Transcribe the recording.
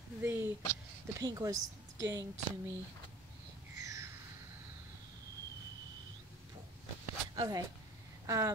The pink was getting to me. Okay.